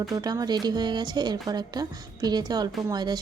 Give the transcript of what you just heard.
ডোটা আমার রেডি হয়ে গেছে। এরপর একটা পিঁড়েতে অল্প ময়দা।